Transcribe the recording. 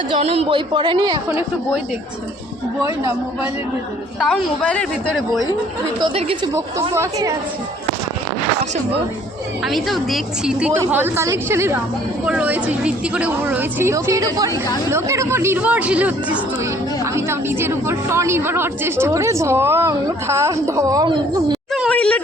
জনম বই পড়েনি, এখন একটু বই দেখছি। বই না, মোবাইলের ভেতরে। তাও মোবাইলের ভিতরে বই। তোদের কিছু বক্তব্য আছে? অসভ্য। আমি তো দেখছি, তুই তো হল কালেকশনের উপর রয়েছিস, ভিত্তি করে উপর রয়েছিস, লোকের উপর নির্ভরশীল হচ্ছিস তুই। আমি তাও নিজের উপর স্বনির্ভর হওয়ার চেষ্টা ওরে করছি। ঢং, থাক ঢং। মহিলা।